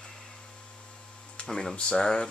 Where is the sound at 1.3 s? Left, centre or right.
Left.